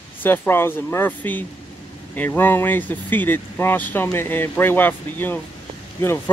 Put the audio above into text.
Seth Rollins and Murphy. And Roman Reigns defeated Braun Strowman and Bray Wyatt for the Universal.